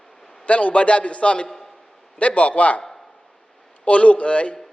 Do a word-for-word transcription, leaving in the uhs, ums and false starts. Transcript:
ท่านอุบาดะห์บินซอมิต ได้บอกว่า โอ้ลูกเอ๋ย